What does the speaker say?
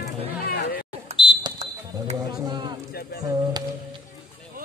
Kembali lagi.